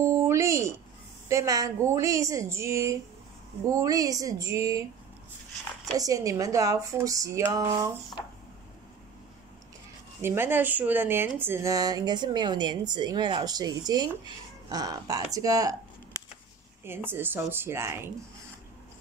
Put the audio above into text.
Guli，对吗？Guli 是 G，guli 是 G，这些你们都要复习哦。你们的书的粘纸呢，应该是没有粘纸，因为老师已经把这个粘纸收起来。